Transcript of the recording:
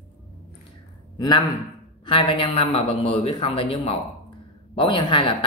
5, 2 ta nhân 5 mà bằng 10 viết 0 ta nhớ 1. 4 nhân 2 là